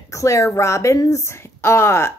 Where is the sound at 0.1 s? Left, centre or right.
Left.